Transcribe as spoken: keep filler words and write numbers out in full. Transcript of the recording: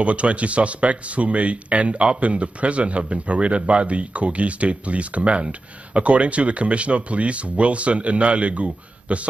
Over twenty suspects who may end up in the prison have been paraded by the Kogi State Police Command. According to the Commissioner of Police, Wilson Inalegwu, the